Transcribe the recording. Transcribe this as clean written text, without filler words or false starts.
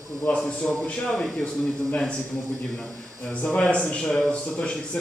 Власне, з цього почав, які основні тенденції і тому подібне. За вересень ще остаточних цифр.